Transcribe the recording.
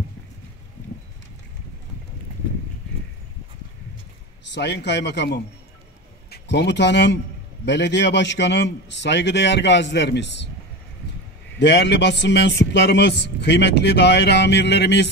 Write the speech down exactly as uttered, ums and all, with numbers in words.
Sayın Kaymakamım, komutanım, belediye başkanım, saygıdeğer gazilerimiz, değerli basın mensuplarımız, kıymetli daire amirlerimiz,